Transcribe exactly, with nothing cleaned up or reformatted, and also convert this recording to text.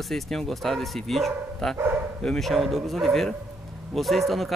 Vocês tenham gostado desse vídeo, tá? Eu me chamo Douglas Oliveira. Você está no canal.